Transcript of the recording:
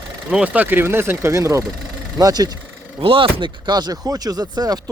Ну, ось так рівнесенько він робить. Значить, власник каже, хочу за це авто.